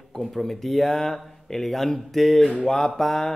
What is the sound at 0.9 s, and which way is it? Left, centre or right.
Mantra, centre.